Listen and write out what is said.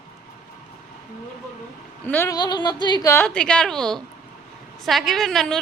নূর বলুক না, তুই ক, তুই কারবো সাকিবের না নূর?